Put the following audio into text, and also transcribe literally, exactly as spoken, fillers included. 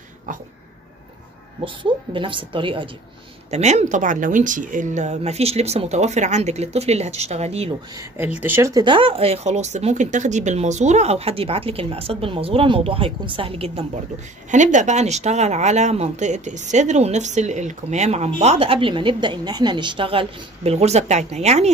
اهو. بصوا بنفس الطريقة دي. تمام. طبعا لو انت ما فيش لبس متوفر عندك للطفل اللي هتشتغلي له التيشيرت ده، خلاص ممكن تاخدي بالمازوره أو حد يبعت لك المقاسات بالمازوره، الموضوع هيكون سهل جدا برضو. هنبدا بقى نشتغل على منطقة الصدر ونفصل الكمام عن بعض قبل ما نبدا ان إحنا نشتغل بالغرزه بتاعتنا. يعني.